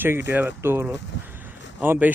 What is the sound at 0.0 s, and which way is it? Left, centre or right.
Speech, right.